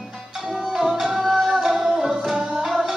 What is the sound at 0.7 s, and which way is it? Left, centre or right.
Music, centre.